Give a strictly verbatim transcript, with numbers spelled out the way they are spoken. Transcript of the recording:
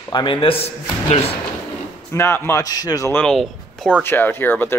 I mean, this, there's not much. There's a little porch out here, but there's